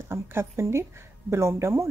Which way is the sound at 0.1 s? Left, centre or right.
Right.